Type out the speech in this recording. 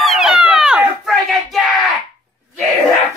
That's what you freaking get! You have